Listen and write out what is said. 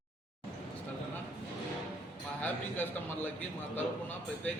మా హ్యాపీ కస్టమర్లకి మా తరపున ప్రత్యేక.